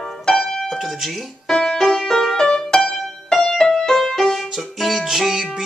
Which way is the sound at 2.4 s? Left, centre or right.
Centre.